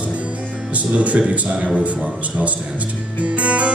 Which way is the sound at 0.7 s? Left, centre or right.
Right.